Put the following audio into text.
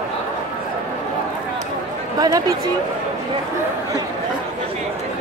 Bon appétit.